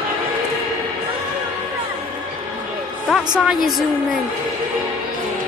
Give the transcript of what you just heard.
That's how you zoom in.